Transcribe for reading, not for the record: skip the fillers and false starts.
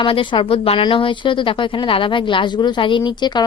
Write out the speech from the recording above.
আমাদের শরবত বানানো হয়েছিল। তো দেখো এখানে দাদাভাই গ্লাসগুলো সাজিয়ে নিচ্ছে, কারণ।